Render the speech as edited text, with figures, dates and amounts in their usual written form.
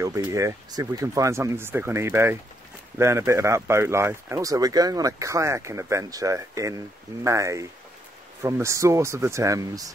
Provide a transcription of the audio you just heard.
Will be here. See if we can find something to stick on eBay, learn a bit about boat life. And also we're going on a kayaking adventure in May from the source of the Thames.